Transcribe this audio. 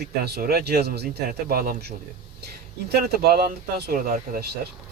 Sonra cihazımız internete bağlanmış oluyor. İnternete bağlandıktan sonra da arkadaşlar.